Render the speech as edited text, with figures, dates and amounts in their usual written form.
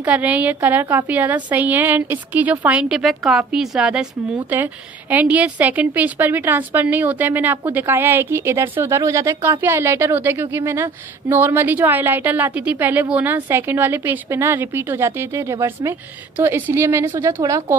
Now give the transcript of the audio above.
कर रहे हैं। ये कलर काफ़ी ज़्यादा सही है एंड इसकी जो फाइन टिप है काफ़ी ज़्यादा स्मूथ है एंड ये सेकंड पेज पर भी ट्रांसफ़र नहीं होता है। मैंने आपको दिखाया है कि इधर से उधर हो जाता है। काफ़ी हाईलाइटर होता है क्योंकि मैं ना नॉर्मली जो हाईलाइटर लाती थी पहले वो ना सेकंड वाले पेज पे ना रिपीट हो जाते थे रिवर्स में, तो इसलिए मैंने सोचा थोड़ा।